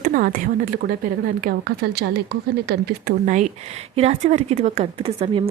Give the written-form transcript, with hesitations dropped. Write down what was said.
నూతన ఆదాయ వనరులు కూడా పెరగడానికి అవకాశాలు చాలా ఎక్కువగానే కనిపిస్తూ ఉన్నాయి. ఈ రాశి వారికి ఇది ఒక అద్భుత సమయం.